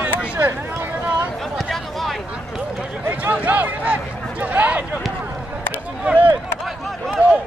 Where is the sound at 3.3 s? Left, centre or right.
Right.